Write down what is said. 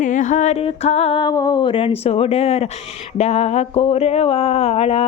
હરખાવો Ranchhod ડાકોરવાળા.